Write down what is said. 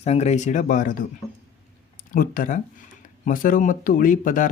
ಸಂಗ್ರಹಿಸಿಡಬಾರದು? ಉತ್ತರ: ಮೊಸರು ಮತ್ತು ಹುಳಿ ಪದಾರ್ಥ.